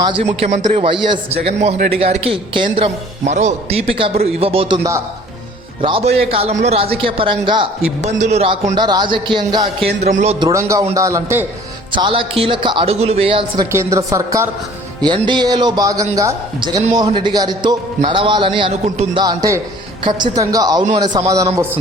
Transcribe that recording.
మాజీ ముఖ్యమంత్రి వైఎస్ జగన్మోహన్ రెడ్డి గారికి కేంద్రం మరో తీపి కబురు ఇవ్వబోతుందా? రాబోయే కాలంలో రాజకీయ పరంగా ఇబ్బందులు రాకుండా రాజకీయంగా కేంద్రంలో దృఢంగా ఉండాలంటే చాలా కీలక అడుగులు వేయాల్సిన కేంద్ర సర్కార్ ఎన్డీఏలో భాగంగా జగన్మోహన్ రెడ్డి గారితో నడవాలని అనుకుంటుందా అంటే ఖచ్చితంగా అవును అనే సమాధానం వస్తుంది.